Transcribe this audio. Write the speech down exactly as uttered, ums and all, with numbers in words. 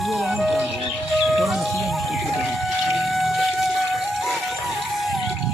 थोड़ा।